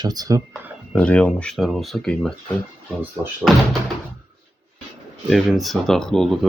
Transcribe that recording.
Çıxıb. Real müştəri olsa qiymətdə razılaşılacaq. Evin içinə daxil olduq.